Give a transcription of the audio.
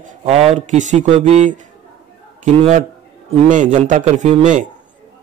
और किसी को भी किनवट में जनता कर्फ्यू में।